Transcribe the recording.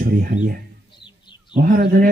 Sori hamya. Maharaja ni.